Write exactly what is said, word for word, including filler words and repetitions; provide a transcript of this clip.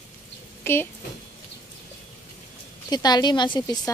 Oke. Di tali masih bisa.